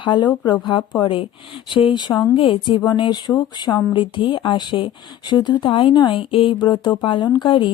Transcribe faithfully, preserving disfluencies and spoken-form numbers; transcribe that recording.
ভালো প্রভাব পড়ে, সেই সঙ্গে জীবনের সুখ সমৃদ্ধি আসে। শুধু তাই নয়, এই ব্রত পালনকারী।